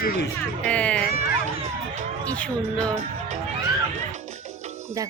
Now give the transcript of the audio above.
হ্যাঁ, কি সুন্দর। দেখো।